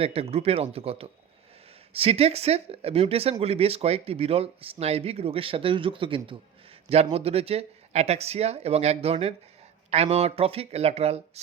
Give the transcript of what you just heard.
একটা গ্রুপের অন্তর্গত। সিটেক্সের মিউটেশনগুলি বেশ কয়েকটি বিরল স্নায়বিক রোগের সাথে যুক্ত কিন্তু, যার মধ্যে রয়েছে অ্যাটাক্সিয়া এবং এক ধরনের অ্যামাট্রফিক ল্যাটারাল।